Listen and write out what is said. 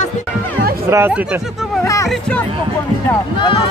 Здравствуйте. Я думаю, прическу поміняв.